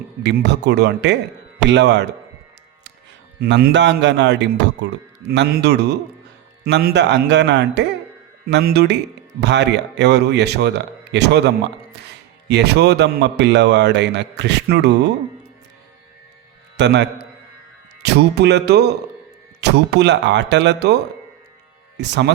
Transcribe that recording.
డింభకుడు అంటే పిల్లవాడు. నందాంగన డింభకుడు, నందుడు, నంద అంగన అంటే నందుడి భార్య ఎవరు? యశోద, యశోదమ్మ. యశోదమ్మ పిల్లవాడైన కృష్ణుడు తన చూపులతో, చూపుల ఆటలతో.